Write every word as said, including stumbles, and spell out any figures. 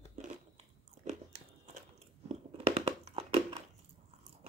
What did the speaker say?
(no speech)